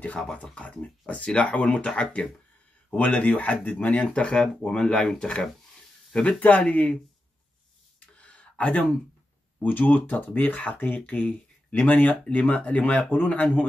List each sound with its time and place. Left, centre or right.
0.4 s speech: left
6.2 s speech: left
8.2 s a sound: left
9.6 s speech: left